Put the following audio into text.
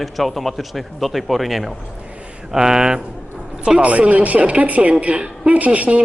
Czy automatycznych do tej pory nie miał. Co dalej? Odsunąć się od pacjenta. Naciśnij.